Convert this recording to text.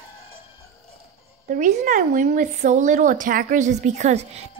The reason I win with so little attackers is because